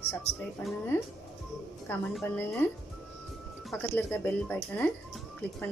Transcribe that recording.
Subscribe பண்ணுங்கள், comment பண்ணுங்கள், பக்கத்தில் இருக்க பெல் பட்டனை கிளிக் பண்ணுங்கள்.